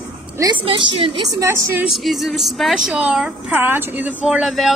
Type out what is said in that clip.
This machine is a special part is for the.